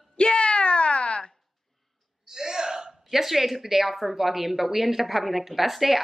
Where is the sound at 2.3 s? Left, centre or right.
Right.